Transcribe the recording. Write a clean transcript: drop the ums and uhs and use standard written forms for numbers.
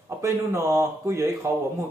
Ob peb hnub no kuj yog ib qhov uas muaj.